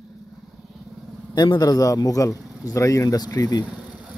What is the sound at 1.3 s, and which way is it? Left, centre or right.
A man's voice, left.